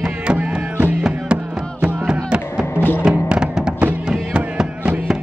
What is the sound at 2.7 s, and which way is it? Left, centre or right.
Music, left.